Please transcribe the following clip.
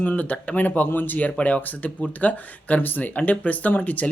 దట్టమైన పొగమంచు ఏర్పడే అవకాశం అయితే పూర్తిగా కనిపిస్తుంది. అంటే ప్రస్తుతం మనకి చలి.